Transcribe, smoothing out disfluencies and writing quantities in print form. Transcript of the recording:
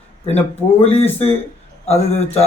പിന്നെ പോലീസ് അത്.